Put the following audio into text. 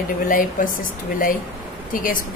Villi, persist villi, ठीक है। इसको।